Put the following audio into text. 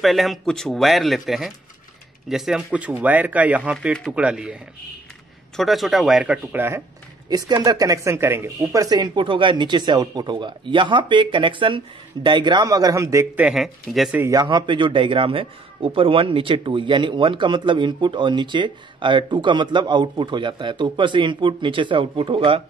पहले हम कुछ वायर लेते हैं। जैसे हम कुछ वायर का यहाँ पे टुकड़ा लिए हैं, छोटा छोटा वायर का टुकड़ा है, इसके अंदर कनेक्शन करेंगे। ऊपर से इनपुट होगा, नीचे से आउटपुट होगा। यहाँ पे कनेक्शन डायग्राम अगर हम देखते हैं, जैसे यहाँ पे जो डायग्राम है, ऊपर 1 नीचे 2, यानी 1 का मतलब इनपुट और नीचे 2 का मतलब आउटपुट हो जाता है। तो ऊपर से इनपुट नीचे से आउटपुट होगा।